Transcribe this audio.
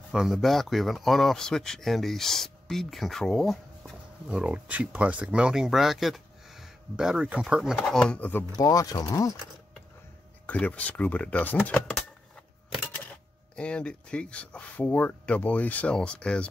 On the back, we have an on-off switch and a speed control. A little cheap plastic mounting bracket. Battery compartment on the bottom. It could have a screw, but it doesn't. And it takes 4 AA cells as